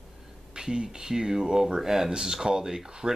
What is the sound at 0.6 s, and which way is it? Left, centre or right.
Speech, centre.